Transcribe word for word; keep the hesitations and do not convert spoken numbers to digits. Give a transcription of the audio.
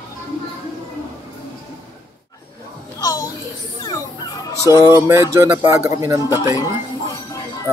So, medyo napaaga kami ng dating.